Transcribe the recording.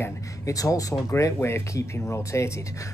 It's also a great way of keeping rotated.